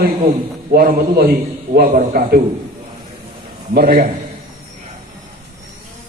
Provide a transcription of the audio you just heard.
Assalamualaikum warahmatullahi wabarakatuh. Merdeka.